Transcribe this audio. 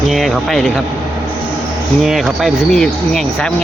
แง่เข้าไปเลยครับ แง่เข้าไปมันจะมีแง่งสาม